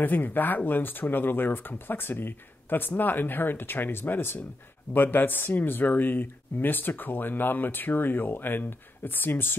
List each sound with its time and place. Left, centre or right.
0.0 s speech: left